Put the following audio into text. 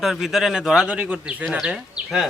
ভিতরে এনে ধরাধরি করতেছে না রে। হ্যাঁ।